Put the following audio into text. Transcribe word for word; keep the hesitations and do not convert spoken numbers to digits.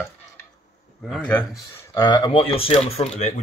Very Okay. nice. Uh, and what you'll see on the front of it, we